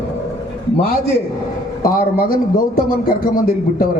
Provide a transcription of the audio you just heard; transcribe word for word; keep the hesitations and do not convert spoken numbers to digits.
ಮಾಜಿ ಅವ್ರ ಮಗನ್ ಗೌತಮನ್ ಕರ್ಕೊಂಬಂದು ಇಲ್ಲಿ ಬಿಟ್ಟವ್ರೆ.